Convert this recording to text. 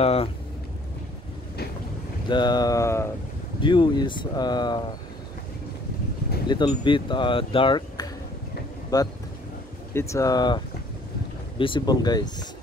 The view is a little bit dark, but it's visible, guys.